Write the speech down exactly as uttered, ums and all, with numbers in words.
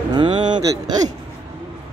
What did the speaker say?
Hmm, kay- ay.